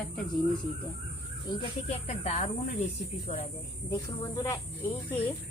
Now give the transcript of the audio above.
একটা জিনিস এইটা থেকে একটা দারুণ রেসিপি করা যায়। দেখুন বন্ধুরা, এই যে